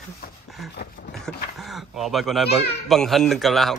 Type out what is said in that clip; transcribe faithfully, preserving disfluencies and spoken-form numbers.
ងាប់ហើយកូនហើយបង្ហិននឹងកន្លះ។